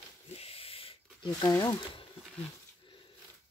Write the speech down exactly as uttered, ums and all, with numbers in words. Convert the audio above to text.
얘가요.